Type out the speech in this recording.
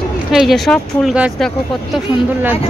এই যে সব ফুল গাছ দেখো কত সুন্দর লাগছে।